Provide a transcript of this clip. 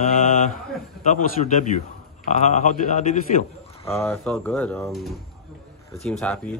That was your debut. How did it feel? It felt good. The team's happy.